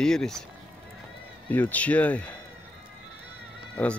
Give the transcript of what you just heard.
Наелись, пьют чай.